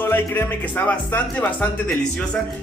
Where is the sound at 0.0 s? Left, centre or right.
Left.